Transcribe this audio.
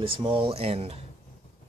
Small and.